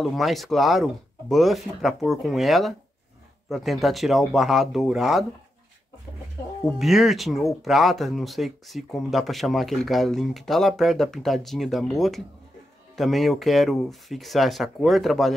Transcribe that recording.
Mais claro, buff, para pôr com ela, para tentar tirar o barrado dourado. O Birtin ou prata, não sei se como dá para chamar aquele galinho que tá lá perto da pintadinha da Motley. Também eu quero fixar essa cor, trabalhar.